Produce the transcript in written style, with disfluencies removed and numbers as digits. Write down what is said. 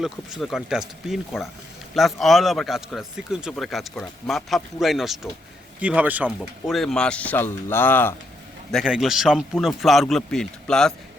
খুব সুন্দর contrast pin করা, plus all over কাজ করা, সিকোয়েন্স উপরে কাজ করা, মাথা পুরাই নষ্ট, কিভাবে সম্ভব? ওরে মাশাল্লাহ, দেখেন এগুলো সম্পূর্ণ ফ্লাওয়ারগুলো প্রিন্ট প্লাস।